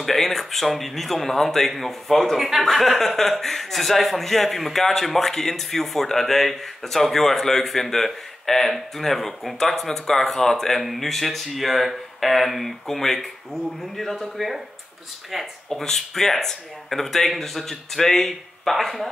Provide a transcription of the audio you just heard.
De enige persoon die niet om een handtekening of een foto vroeg. Ze zei van: hier heb je mijn kaartje, mag ik je interview voor het AD? Dat zou ik heel erg leuk vinden. En toen hebben we contact met elkaar gehad en nu zit ze hier en kom ik, hoe noemde je dat ook weer? Op een spread. Op een spread. Ja. En dat betekent dus dat je twee pagina's?